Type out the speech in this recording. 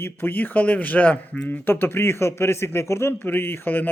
Поїхали вже, тобто приїхали, пересікли кордон, приїхали на.